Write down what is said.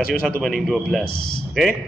Rasio 1:12. Oke.